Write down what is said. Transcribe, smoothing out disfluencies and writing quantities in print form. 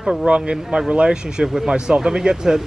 Rung in my relationship with myself. Let me get to